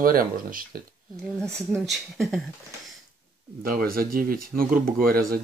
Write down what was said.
Января можно считать. 12 ночи. Давай за 9, ну, грубо говоря, за